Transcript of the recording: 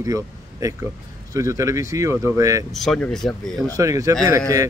Ecco, studio televisivo dove... Un sogno che si avvera. Un sogno che si avvera, che